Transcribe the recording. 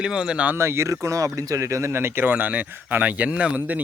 வந்து நான் தான் இருக்கணும் அப்படின்னு சொல்லிட்டு வந்து நினைக்கிறவன் நான். ஆனால் என்ன வந்து.